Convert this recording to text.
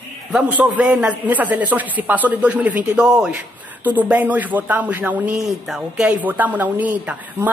Vamos só ver nessas eleições que se passou de 2022. Tudo bem, nós votamos na UNITA, ok? Votamos na UNITA.